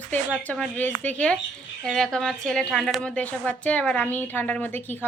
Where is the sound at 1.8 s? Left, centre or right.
Centre.